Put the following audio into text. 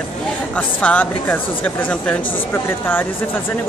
As fábricas, os representantes, os proprietários e fazer negociações.